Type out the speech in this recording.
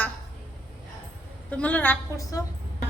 তুমি বলে রাগ করছো?